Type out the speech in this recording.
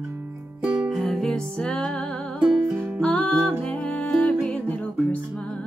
Have yourself a merry little Christmas.